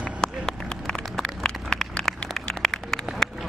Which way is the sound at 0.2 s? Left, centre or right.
Centre.